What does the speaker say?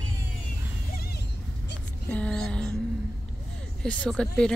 And इस वक्त।